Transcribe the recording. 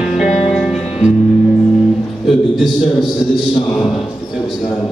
It would be disservice to this song if it was not.